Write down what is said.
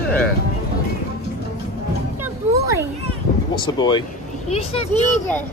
Yeah. A boy. What's a boy? You said Jesus.